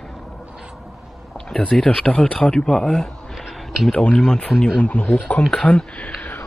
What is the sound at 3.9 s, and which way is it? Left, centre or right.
Speech, left.